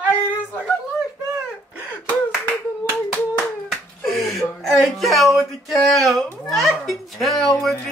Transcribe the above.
Hey, this nigga like that. This nigga like that. Hey, Cal with the cow. Hey, Cal with the